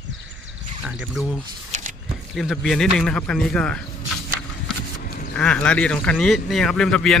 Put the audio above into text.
เดี๋ยวดู เล่มทะเบียนนิดนึงนะครับคันนี้ก็ รายละเอียดของคันนี้นี่ครับเล่มทะเบียน